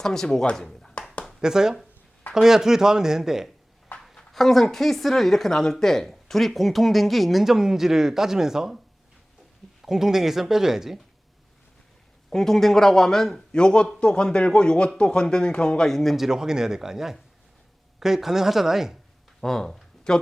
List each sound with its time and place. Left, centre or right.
0.0 s speech: centre
0.5 s a sound: centre
1.4 s speech: centre
3.9 s a sound: left
4.3 s speech: centre
9.8 s speech: centre
12.3 s speech: centre
13.5 s speech: centre
19.4 s a sound: centre